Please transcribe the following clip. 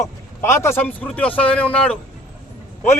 పాత సంస్కృతి వస్తుందని ఉన్నాడు.